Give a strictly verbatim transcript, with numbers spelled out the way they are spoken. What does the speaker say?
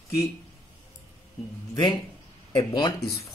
कि when a bond is.